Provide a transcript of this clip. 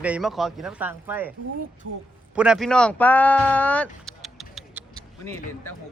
ได้มาขอกินน้ำตางไฟ ถูกถูก พุ่นน่ะพี่น้องป้าด วันนี้เล่นแต่6